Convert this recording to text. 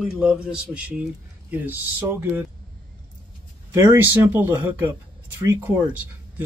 Love this machine. It is so good. Very simple to hook up 3 cords.